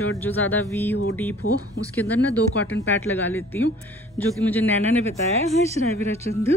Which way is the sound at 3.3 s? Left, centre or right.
Centre.